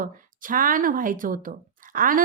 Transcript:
छान व्हायचं होतं. आनंद.